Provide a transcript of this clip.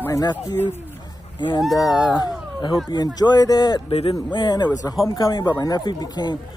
My nephew, and I hope you enjoyed it. They didn't win. It was a homecoming, but my nephew became